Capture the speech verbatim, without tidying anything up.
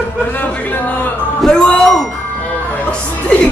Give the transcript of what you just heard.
Wala, bigla na. Ay, wow! Astig!